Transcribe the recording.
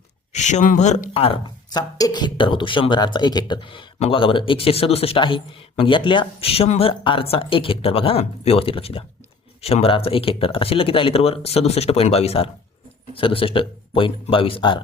100 आरचा 1 hectare होतो. 100 आरचा 1 hectare. मग बघा बरं, 167 आहे. मग यातल्या 100 आरचा 1 हेक्टर, बघा हां, व्यवस्थित लक्ष द्या. 100 आरचा 1 हेक्टर. आता शिल्लक किती राहिले तर वर 67.22 आर, 67.22 आर.